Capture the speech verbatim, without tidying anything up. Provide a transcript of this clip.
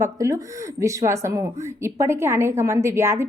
భక్తులు విశ్వాసము. ఇప్పటికే అనేక మంది వ్యాధి.